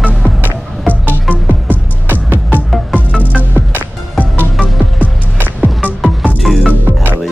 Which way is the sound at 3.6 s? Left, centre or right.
Right.